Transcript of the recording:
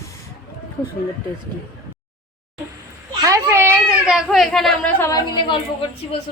খুব সুন্দর tasty. Hi friends, এই দেখো এখানে আমরা সবাই মিলে গল্প করছি বসে।